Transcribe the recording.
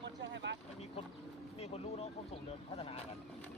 มันมีคนรู้เนาะ คนส่งเดินพัฒนากัน